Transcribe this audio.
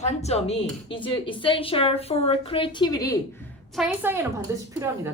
관점이 is essential for creativity. 창의성에는 반드시 필요합니다.